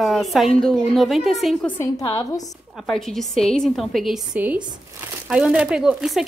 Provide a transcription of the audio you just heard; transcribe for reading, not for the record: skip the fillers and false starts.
Saindo 95 centavos a partir de 6, então eu peguei 6. Aí o André pegou isso aqui.